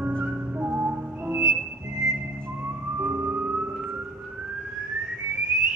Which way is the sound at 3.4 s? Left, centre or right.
Centre.